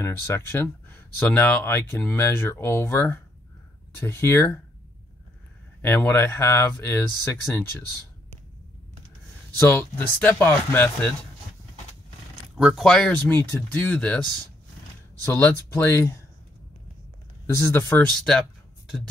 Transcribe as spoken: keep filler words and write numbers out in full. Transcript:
Intersection. So now I can measure over to here, and what I have is six inches. So the step off method requires me to do this. So let's play. This is the first step.